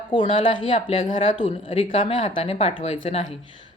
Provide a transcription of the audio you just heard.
कोणालाही आपल्या घरातून रिकाम्या हाताने पाठवायचं नाही.